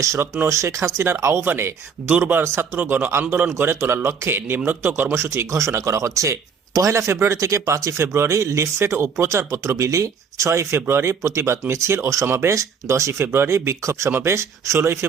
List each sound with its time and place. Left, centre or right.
0.0 s speech: right
2.0 s speech: centre
3.1 s a man's voice: right
5.1 s speech: right